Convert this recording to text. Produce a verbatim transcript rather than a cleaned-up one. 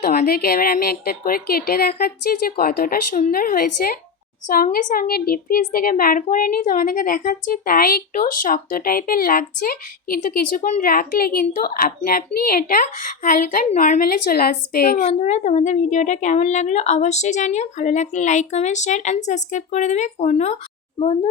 তোমাদেরকে এবার আমি একটা করে কেটে দেখাচ্ছি যে কতটা সুন্দর হয়েছে। সঙ্গে সঙ্গে ডিপ ফ্রিজ থেকে বার করে নিই তোমাদেরকে দেখাচ্ছি, তাই একটু শক্ত টাইপের লাগছে, কিন্তু কিছুক্ষণ রাখলে কিন্তু আপনি আপনি এটা হালকা নর্মালে চলে আসবে। তো বন্ধুরা, তোমাদের ভিডিওটা কেমন লাগলো অবশ্যই জানিও। ভালো লাগলে like, comment, share and subscribe করে দেবে। কোনো বন্ধু।